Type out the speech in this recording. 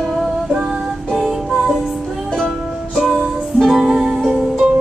Of deepest blue shall stay.